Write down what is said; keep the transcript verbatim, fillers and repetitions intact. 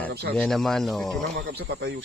Buena mano. Ito lang mga kabsat, tatayo.